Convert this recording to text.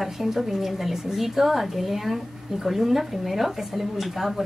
Sargento Pimienta. Les invito a que lean mi columna primero, que sale publicada por